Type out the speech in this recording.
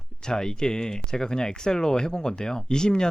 자, 이게 제가 그냥 엑셀로 해본 건데요. 20년